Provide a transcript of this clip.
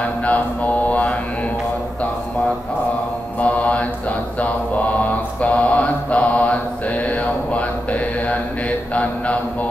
Namo uttamadhammassa svākkhātasseva tenidha. Namo